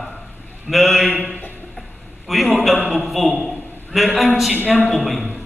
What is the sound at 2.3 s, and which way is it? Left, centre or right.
A man's voice, centre.